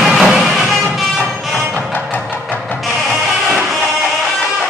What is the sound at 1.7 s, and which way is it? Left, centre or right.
Music, left.